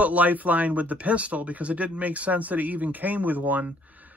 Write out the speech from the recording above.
Lifeline with the pistol because it didn't make sense that it even came with one.